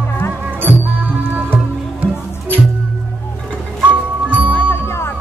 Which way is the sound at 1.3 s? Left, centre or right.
Right.